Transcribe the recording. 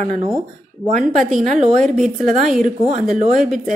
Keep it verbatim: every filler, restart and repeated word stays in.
பண்ணணும். ஒன் பார்த்தீங்கன்னா லோயர் பீட்ஸில் தான் இருக்கும். அந்த லோயர் பீட்ஸ்.